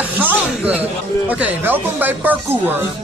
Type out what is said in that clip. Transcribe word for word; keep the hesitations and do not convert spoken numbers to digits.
Gaan we! Oké, welkom bij Parcours.